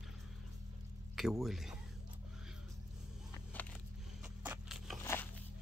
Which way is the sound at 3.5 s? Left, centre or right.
Centre.